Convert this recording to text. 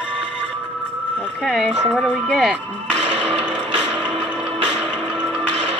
Okay, so what do we get?